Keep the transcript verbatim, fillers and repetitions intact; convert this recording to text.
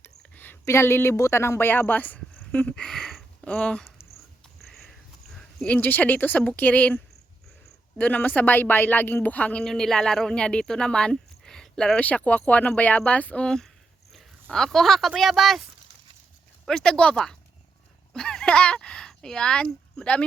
Pinalilibutan ng bayabas. Oh. Enjoy siya dito sa bukirin. Doon naman sa baybay, laging buhangin yung nilalaro niya. Dito naman, laro siya kuha-kuha ng bayabas. Oh. Ah, kuha ka bayabas. Where's the guava? Ayan. Madami.